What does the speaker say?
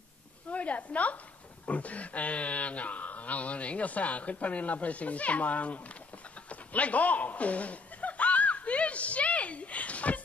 Vad har du där för något? Nej, det är inget särskilt, Pernilla, precis som man. Lägg av! Det är en tjej! Har du